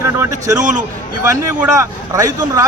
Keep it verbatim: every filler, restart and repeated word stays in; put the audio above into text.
చెరువులు ఇవన్నీ కూడా రైతును.